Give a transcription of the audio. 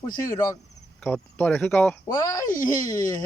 ผู้ซื้อดอก เขาตัวใดคือเก่า ว้าย